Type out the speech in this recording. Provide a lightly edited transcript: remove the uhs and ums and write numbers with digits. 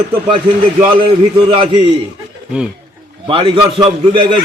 দেখতে পাচ্ছেন যে জলের ভিতরে আছি, বাড়িঘর সব ডুবে গেছে।